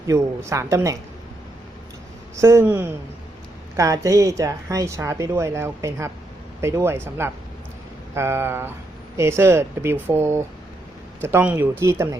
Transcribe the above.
อยู่ 3 ตำแหน่ง ซึ่ง การที่จะให้ชาร์จไปด้วยแล้วเป็น hub ไปด้วยสำหรับAcer W4 จะต้องอยู่ที่ตำแหน่ง